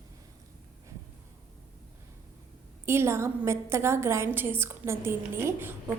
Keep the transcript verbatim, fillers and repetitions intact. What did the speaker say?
ఇలా మెత్తగా గ్రైండ్ చేసుకున్న దీన్ని.